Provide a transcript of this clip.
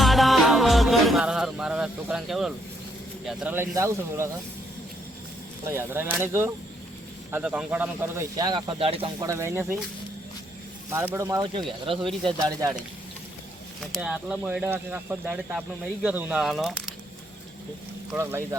મારા હારું મારા છોકરાને કેવું યાત્રા લઈને જાઉં છું બોલો તો. એટલે યાત્રા વેણી છું. આ તો કંકોડામાં કરું તો ક્યાં આખો દાડી કંકોડા વેણી છે. મારો બેટો મારો ચો યાત્રા સોરી જાય દાડી દાડી. મેં કે આટલા મોયડા આખો દાડી તાપનો મરી ગયો હતો ઉનાળાનો. થોડાક લઈ જા.